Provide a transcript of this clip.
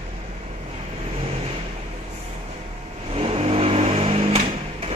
(no speech)